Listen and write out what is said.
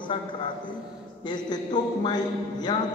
Sacrate este tocmai viața.